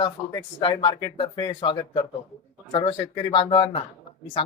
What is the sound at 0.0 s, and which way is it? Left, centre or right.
Speech, centre.